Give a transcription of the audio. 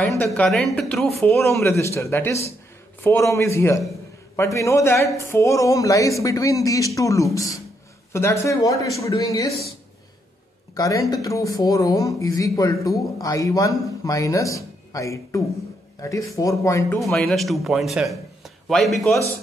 Find the current through 4 ohm resistor, that is 4 ohm is here. But we know that 4 ohm lies between these two loops. So that's why what we should be doing is current through 4 ohm is equal to I1 minus I2, that is 4.2 minus 2.7. Why? Because